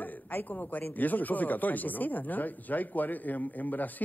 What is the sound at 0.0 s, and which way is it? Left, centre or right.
A man's voice, left.